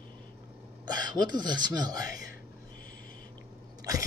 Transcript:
What does that smell like? I